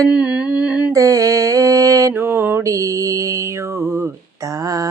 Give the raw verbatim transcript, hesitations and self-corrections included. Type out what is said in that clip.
ಎಂದೇ ನುಡಿಯುತ್ತ.